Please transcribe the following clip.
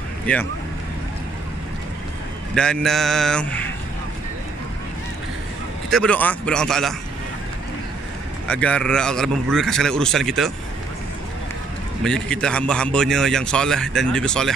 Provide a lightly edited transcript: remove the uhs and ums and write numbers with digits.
Ya. Dan kita berdoa kepada Allah Ta'ala agar Allah mempermudahkan segala urusan kita, menjadikan kita hamba-hambanya yang soleh dan juga soleh.